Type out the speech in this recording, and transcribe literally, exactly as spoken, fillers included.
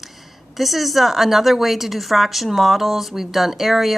This is uh, another way to do fraction models. We've done area.